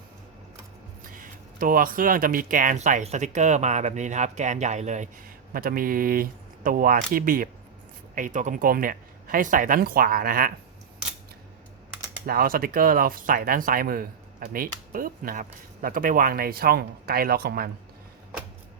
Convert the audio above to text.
ตัวเครื่องจะมีแกนใส่สติกเกอร์มาแบบนี้นะครับ แกนใหญ่เลย มันจะมีตัวที่บีบ ไอตัวกลมๆเนี่ยให้ใส่ด้านขวานะฮะ แล้วสติกเกอร์เราใส่ด้านซ้ายมือแบบนี้ปุ๊บนะครับ แล้วก็ไปวางในช่องไกด์ล็อกของมัน